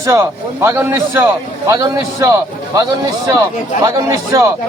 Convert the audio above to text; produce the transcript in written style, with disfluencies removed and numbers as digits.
বাগন্নিশো, বাগন্নিশো, বাগন্নিশো, বাগন্নিশো।